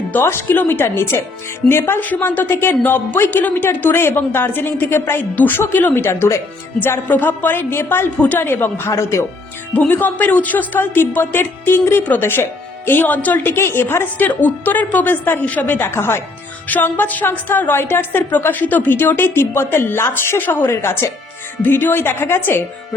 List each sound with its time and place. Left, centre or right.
0.1 s a woman's voice: left
6.7 s a woman's voice: left
8.9 s speech: left
9.7 s a woman's voice: left
16.6 s a woman's voice: left